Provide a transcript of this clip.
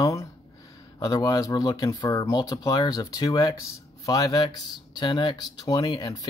Otherwise, we're looking for multipliers of 2x, 5x, 10x, 20, and